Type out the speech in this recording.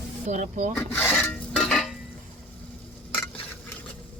திறப்போம்.